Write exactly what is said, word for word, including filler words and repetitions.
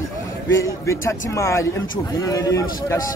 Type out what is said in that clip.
Be- bethatha imali emtshoveni leli yemshikashika.